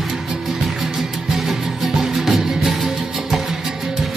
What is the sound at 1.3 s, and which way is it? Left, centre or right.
Music, centre.